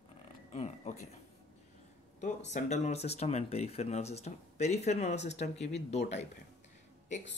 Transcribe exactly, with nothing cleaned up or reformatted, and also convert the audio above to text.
Okay, तो central nervous system and peripheral nervous system. Peripheral nervous system की भी दो टाइप है, एक।